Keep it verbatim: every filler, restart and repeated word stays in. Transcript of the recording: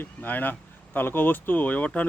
నాయన తలకో వస్తువు ఇవ్వటానికి.